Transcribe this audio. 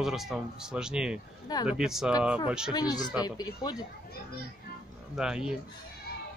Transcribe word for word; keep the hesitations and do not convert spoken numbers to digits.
Возрастом сложнее Да, добиться как, как больших результатов. Переходит. Да, и.